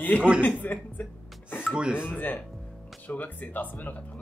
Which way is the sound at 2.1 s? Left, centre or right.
Left.